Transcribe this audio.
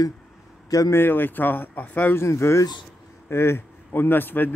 Give me like 1,000 views on this video.